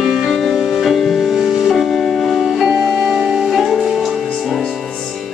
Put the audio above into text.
(no speech)